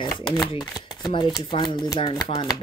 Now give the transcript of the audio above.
Energy. Somebody that you finally learn to find the